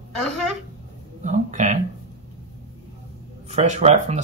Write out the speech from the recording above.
Uh-huh. Okay. Fresh right from the